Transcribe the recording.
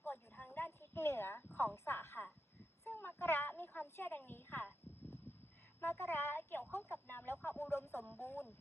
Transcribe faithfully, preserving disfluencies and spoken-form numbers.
กฏอยู่ทางด้านทิศเหนือของสระค่ะ ซึ่งมกระมีความเชื่อดังนี้ค่ะ มกระเกี่ยวข้องกับน้ำและความอุดมสมบูรณ์